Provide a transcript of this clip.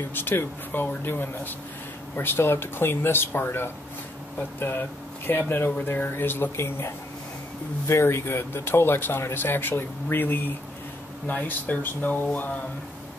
Tubes too while we're doing this. We still have to clean this part up, but the cabinet over there is looking very good. The Tolex on it is actually really nice. There's no